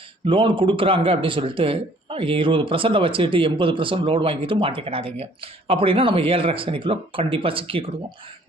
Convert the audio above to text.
Loan கொடுக்குறாங்க அப்படின்னு சொல்லிட்டு 20% வச்சுக்கிட்டு 80% லோன் வாங்கிட்டு மாட்டிக்கிறாதீங்க. அப்படின்னா நம்ம ஏழரை சனிக்குள்ளே கண்டிப்பாக சிக்கிக்கிடுவோம்.